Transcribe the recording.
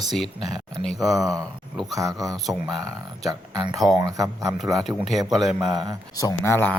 Seat นะฮะอันนี้ก็ลูกค้าก็ส่งมาจากอ่างทองนะครับทำธุระที่กรุงเทพก็เลยมาส่งหน้าร้าน